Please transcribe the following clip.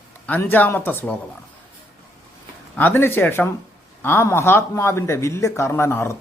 അഞ്ചാമത്തെ ശ്ലോകമാണ്. അതിനുശേഷം ആ മഹാത്മാവിന്റെ വില്ല് കർണൻ.